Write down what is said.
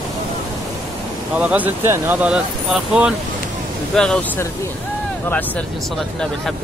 هذا غزل ثاني، هذا طرخون الباغة والسردين. طلع السردين صلاة النبي الحبة.